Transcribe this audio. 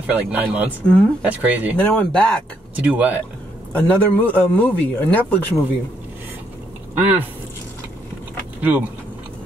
For like 9 months? Mm-hmm. That's crazy. And then I went back. To do what? Another movie, a Netflix movie. Dude.